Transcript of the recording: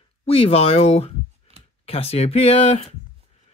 Weavile, Cassiopeia,